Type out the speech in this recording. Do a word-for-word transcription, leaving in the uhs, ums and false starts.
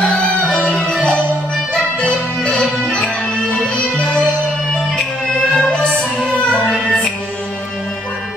一点点。